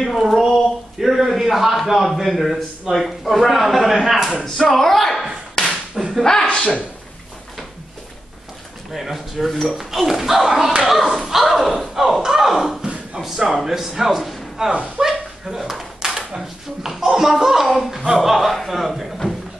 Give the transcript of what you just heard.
Of a role, you're going to be the hot dog vendor that's like around when it happens. So, all right, action! Man, that's terribly up. Oh, oh, oh, oh, oh. I'm sorry, miss. How's it? What? Hello. Oh, my phone! Oh, okay.